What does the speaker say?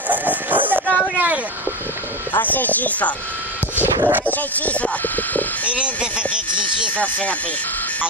Gauner! Vlastně číslo. Vaše číslo. Identifikační číslo si napiš. A